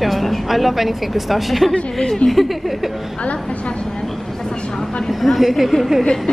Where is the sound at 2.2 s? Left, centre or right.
Left.